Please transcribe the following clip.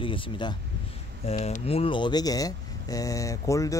드리겠습니다. 물 500에 골드.